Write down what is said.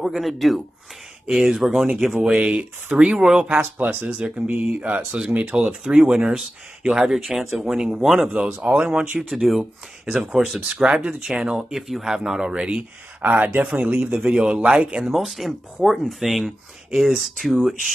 We're going to do is we're going to give away 3 Royal Pass Pluses. There can be, so there's going to be a total of 3 winners. You'll have your chance of winning one of those. All I want you to do is, of course, subscribe to the channel if you have not already. Definitely leave the video a like. And the most important thing is to